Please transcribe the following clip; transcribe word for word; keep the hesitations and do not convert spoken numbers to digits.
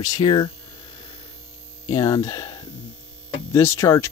Here, and this charge